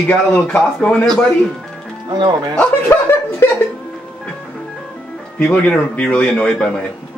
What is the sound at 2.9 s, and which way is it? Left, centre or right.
Speech, left.